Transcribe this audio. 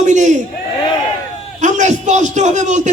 লীগ। আমরা স্পষ্টভাবে বলতে